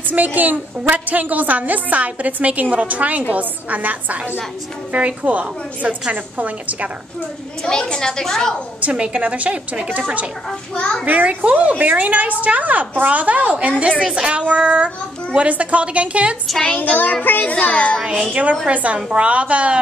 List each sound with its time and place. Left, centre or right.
0.1 s a woman's voice: right
7.6 s a woman's voice: centre
8.9 s a woman's voice: centre
10.7 s a child's voice: centre
11.1 s a woman's voice: right
16.7 s a child's voice: left
18.3 s a woman's voice: right